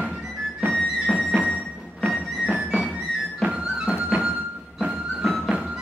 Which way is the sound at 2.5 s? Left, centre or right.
Right.